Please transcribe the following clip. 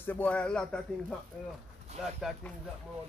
Seh, bwoy, a lot of things happen, yuh know. Lot of things happen round.